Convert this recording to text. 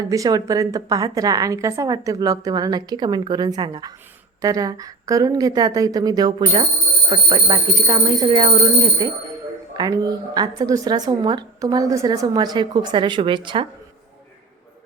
अगदी शेवटपर्यंत पाहत राहा आणि कसा वाटते ब्लॉग ते मला नक्की कमेंट करून सांगा. तर करून घेते आता इथं मी देवपूजा पटपट, बाकीची कामंही सगळी आवरून घेते. आणि आजचा दुसरा सोमवार, तुम्हाला दुसऱ्या सोमवारच्या खूप साऱ्या शुभेच्छा.